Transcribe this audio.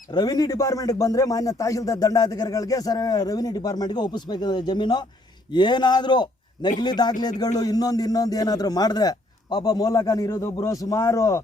Revenue ಡಿಪಾರ್ಟ್ಮೆಂಟ್ಗೆ ಬಂದರೆ ಮಾನ್ಯ tahsildar ದಂಡಾಧಿಕಾರಿಗಳಿಗೆ sir revenue ಡಿಪಾರ್ಟ್ಮೆಂಟ್ಗೆ ಒಪ್ಪಿಸ್ಬೇಕು ಜಮೀನು. ಏನಾದರೂ ನಕಲಿ ದಾಖಲೆಗಳು ಇನ್ನೊಂದು ಇನ್ನೊಂದು ಏನಾದರೂ ಮಾಡಿದ್ರೆ ಪಾಪ ಮೂಲಕ ಇರೋದೊಬ್ಬರು ಸುಮಾರು.